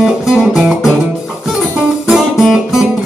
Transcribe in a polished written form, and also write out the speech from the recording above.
(no speech)